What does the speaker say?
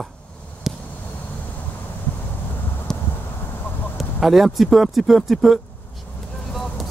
Allez, un petit peu, un petit peu, un petit peu.